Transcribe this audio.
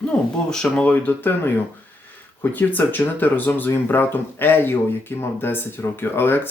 Ну, був ще малою дитиною, хотів це вчинити разом з своїм братом Еліо, який мав 10 років. Але як